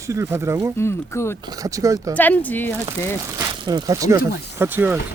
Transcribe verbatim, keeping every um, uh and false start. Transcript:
씨를 받으라고? 음, 그 같이 가 있다. 짠지 할 때. 어, 같이 가. 엄청 맛있어. 같이 가.